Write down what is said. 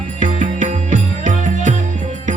(no speech)